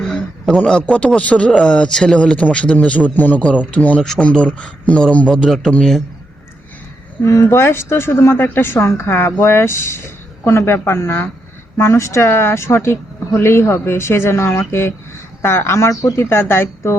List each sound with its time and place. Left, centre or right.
0.0 s a sound: centre
0.6 s a man's voice: centre
7.2 s speech: left